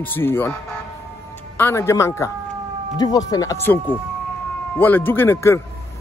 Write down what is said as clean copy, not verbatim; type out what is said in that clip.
Suñu yoon. Anna Diamanka divorcé na ak Sonko wala jóge na kër.